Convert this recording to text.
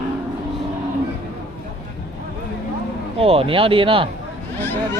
โอ้เหนียวดีเนาะ